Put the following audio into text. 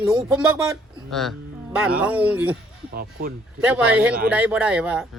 หนูผมเบิกหมด เออ บ้านของอุ๋งอิ๋ง ขอบคุณ แต่ว่าเห็นผู้ใดบ่ได้ว่า